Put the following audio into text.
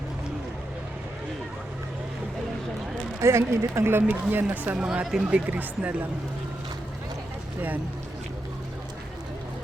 Ay, ang init, ang lamig niya, nasa mga 10 degrees na lang. Yan.